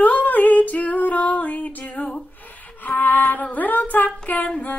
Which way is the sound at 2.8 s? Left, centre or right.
Left.